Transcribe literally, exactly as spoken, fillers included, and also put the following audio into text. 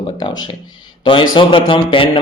બતાવશે. તો અહીં સૌપ્રથમ પેન.